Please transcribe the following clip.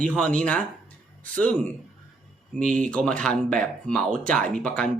ยี่ห้อนี้นะ ซึ่ง มีกรมธรรม์แบบเหมาจ่ายมีประกัน